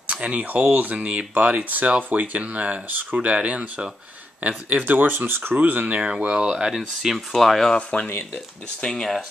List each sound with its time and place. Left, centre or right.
0.1 s speech: right
3.2 s speech: right
5.6 s speech: right
5.9 s speech: right
7.0 s speech: centre
7.3 s speech: centre
7.9 s speech: left
8.8 s speech: centre